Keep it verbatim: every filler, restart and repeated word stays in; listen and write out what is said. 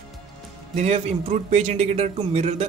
Then you have improved page indicator to mirror the